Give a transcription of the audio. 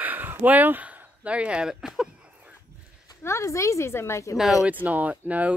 Well, there you have it. Not as easy as they make it look. No, it's not. No,